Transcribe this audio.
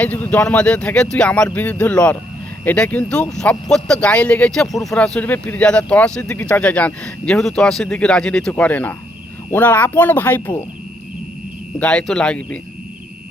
যদি জন্ম দিয়ে থাকে তুই আমার বিরুদ্ধে লড়। এটা কিন্তু সব করতে গায়ে লেগেছে ফুরফুরা শরীফে পীরজাদা তোহা সিদ্দিকী চাচা যান, যেহেতু তোহা সিদ্দিকী রাজনীতি করে না, ওনার আপন ভাইপো, গায়ে তো লাগবে।